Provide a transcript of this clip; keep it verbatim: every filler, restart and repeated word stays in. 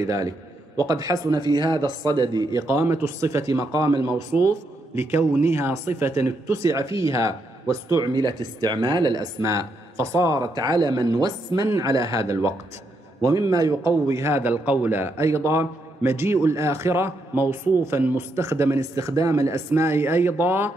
ذلك. وقد حسن في هذا الصدد إقامة الصفة مقام الموصوف لكونها صفة اتسع فيها واستعملت استعمال الأسماء، فصارت علما واسما على هذا الوقت. ومما يقوي هذا القول أيضا مجيء الآخرة موصوفا مستخدما استخدام الأسماء أيضا.